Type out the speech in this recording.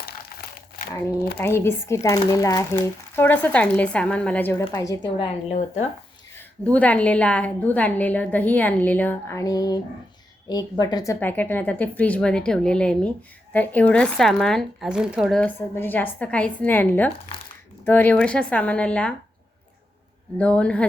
आणि काही बिस्किट आणलेलं आहे. थोडंसंच आणले सामान, मला जेवढं पाहिजे तेवढं आणलं होतं. दूध आणलेलं आहे, दूध आणलेलं, दही आणलेलं आणि एक बटरचं पॅकेट आणि आता ते फ्रीजमध्ये ठेवलेलं आहे मी. तर एवढंच सामान, अजून थोडंसं म्हणजे जास्त काहीच नाही आणलं. तर एवढ्याशा सामानाला दोन